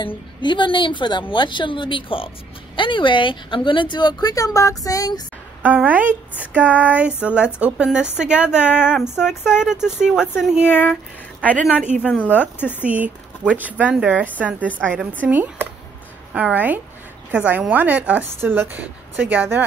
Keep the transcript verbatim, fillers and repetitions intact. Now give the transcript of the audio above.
And leave a name for them. What shall it be called? Anyway, I'm gonna do a quick unboxing. All right, guys, so let's open this together. I'm so excited to see what's in here. I did not even look to see which vendor sent this item to me. All right, because I wanted us to look together.